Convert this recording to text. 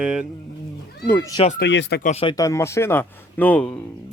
Ну, часто є така шайтан-машина, ну.